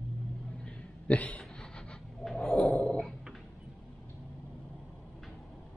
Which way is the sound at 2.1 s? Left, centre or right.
Centre.